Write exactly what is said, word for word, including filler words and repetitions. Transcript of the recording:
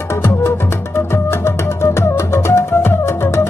(no speech)